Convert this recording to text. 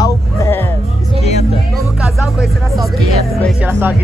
É, esquenta. Novo casal, conhecendo a sogrinha. Esquenta, conhecendo a sogrinha.